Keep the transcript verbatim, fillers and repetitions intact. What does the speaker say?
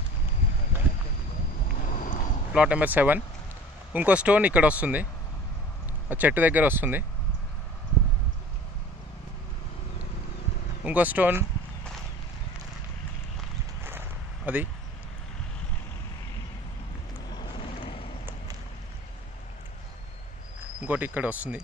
Plot number seven. ఇంకో stone ఇక్కడ వస్తుంది, ఆ చెట్టు దగ్గర వస్తుంది. ఇంకో స్టోన్ అది, ఇంకోటి ఇక్కడ వస్తుంది.